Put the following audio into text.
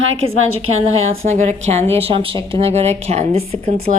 Herkes bence kendi hayatına göre, kendi yaşam şekline göre, kendi sıkıntılarına